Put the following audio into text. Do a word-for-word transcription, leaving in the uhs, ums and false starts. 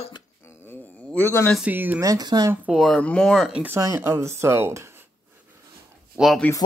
We're gonna see you next time for more exciting episode. Well, before.